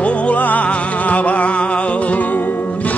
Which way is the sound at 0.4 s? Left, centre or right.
Left.